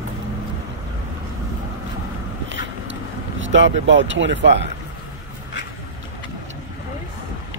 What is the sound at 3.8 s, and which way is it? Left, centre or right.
Speech, right.